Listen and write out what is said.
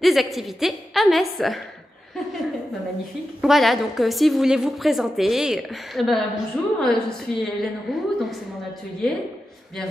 Des activités à Metz. Magnifique. Voilà, donc si vous voulez vous présenter. Eh ben, bonjour, je suis Hélène Roux, donc c'est mon atelier.